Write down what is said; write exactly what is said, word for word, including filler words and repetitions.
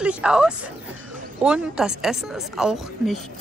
Aus. Und das Essen ist auch nicht